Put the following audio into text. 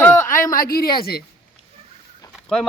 આ માગી રહ્યા છે. કોઈ.